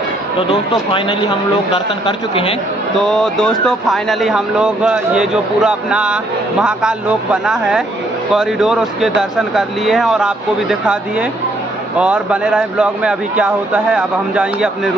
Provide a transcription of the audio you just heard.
तो दोस्तों फाइनली हम लोग दर्शन कर चुके हैं। तो दोस्तों फाइनली हम लोग ये जो पूरा अपना महाकाल लोक बना है कॉरिडोर, उसके दर्शन कर लिए हैं और आपको भी दिखा दिए। और बने रहे ब्लॉग में अभी क्या होता है। अब हम जाएंगे अपने।